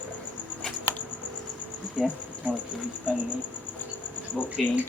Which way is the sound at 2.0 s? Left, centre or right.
Right.